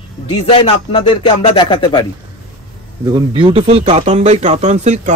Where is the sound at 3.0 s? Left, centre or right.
Centre.